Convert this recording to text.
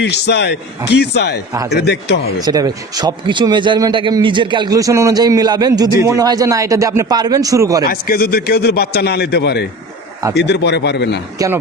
চায় কি চায় এটা দেখতে হবে। সেটা ভাই, সবকিছু মেজারমেন্ট আগে নিজের ক্যালকুলেশন অনুযায়ী মিলাবেন, যদি মনে হয় যে না এটা দিয়ে আপনি পারবেন শুরু করেন। আজকে যদি কেউ যদি বাচ্চা না নিতে পারে, ঈদের পরে পারবে না। কেন?